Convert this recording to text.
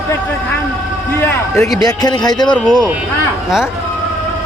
এটা কি ব্যাগখানি খাইতে পারবো? হ্যাঁ।